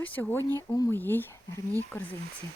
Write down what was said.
Сьогодні у моїй грибній корзинці.